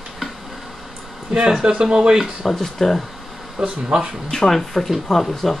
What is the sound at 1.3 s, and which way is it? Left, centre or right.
Speech, centre.